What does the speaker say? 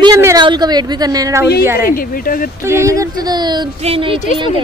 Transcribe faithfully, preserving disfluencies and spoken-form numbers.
अभी हमें राहुल का वेट भी करना है, राहुल भी आ रहा है। बेटा अगर तो यहीं कर तो ट्रेन आई तो।